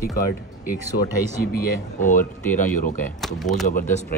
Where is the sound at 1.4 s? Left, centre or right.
Left.